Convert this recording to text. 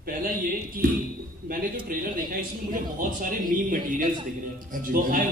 पहला ये कि मैंने जो ट्रेलर देखा है, इसमें मुझे बहुत सारे मीम मटेरियल्स दिख रहे हैं। तो आई।